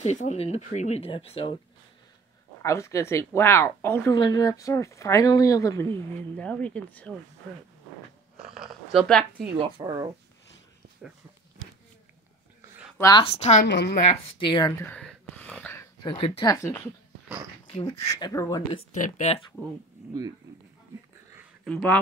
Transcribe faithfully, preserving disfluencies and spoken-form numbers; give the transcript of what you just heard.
Say something in the previous episode. I was gonna say, wow, all the runner-ups are finally eliminated. Now we can celebrate. So back to you, Alfaro. Last time on Last Stand, the contestants, whichever one is the best will win. And Bob.